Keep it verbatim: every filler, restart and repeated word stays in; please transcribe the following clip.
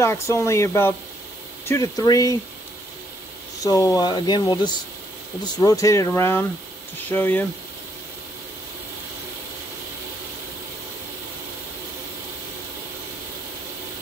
Stock's only about two to three. So uh, again, we'll just we'll just rotate it around to show you.